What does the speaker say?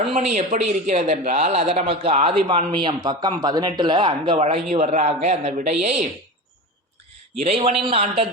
அரண்மனை எப்படி இருக்கிறது என்றால் அதை நமக்கு ஆதிமான்மியம் பக்கம் 18 அங்கே வழங்கி வர்றாங்க அந்த விடையை. இறைவனின் ஆட்டத்தில்.